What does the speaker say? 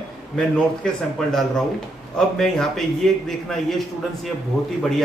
मैं नॉर्थ के सैंपल डाल रहा हूँ। अब मैं यहाँ पे ये देखना, ये स्टूडेंट्स ये बहुत ही बढ़िया।